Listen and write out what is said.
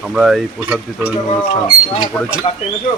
আমরা এই প্রসাদ বিতরণী অনুষ্ঠান শুরু করেছি।